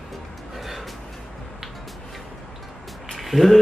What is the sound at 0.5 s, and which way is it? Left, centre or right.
Music, centre.